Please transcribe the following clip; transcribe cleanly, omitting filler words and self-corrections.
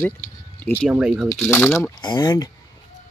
এটি আমরা এইভাবে তুলে নিলাম অ্যান্ড।